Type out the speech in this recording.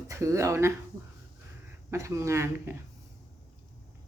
ถือเอานะ มาทำงานค่ะ